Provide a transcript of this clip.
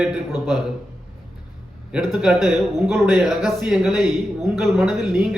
கொடுப்பார்கள். எடுத்துக்காட்டு, உங்களுடைய ரகசியங்களை உங்கள் மனதில் நீங்கள்.